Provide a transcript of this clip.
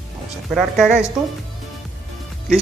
Vamos a esperar que haga esto.